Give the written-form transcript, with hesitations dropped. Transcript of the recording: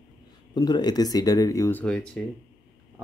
বন্ধুরা, এতে সিডারের ইউজ হয়েছে।